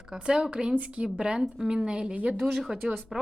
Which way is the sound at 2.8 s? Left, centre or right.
Right.